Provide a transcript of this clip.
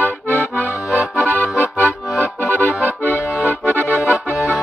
(no speech)